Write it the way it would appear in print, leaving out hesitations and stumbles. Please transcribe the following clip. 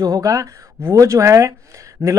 जो होगा वो जो है।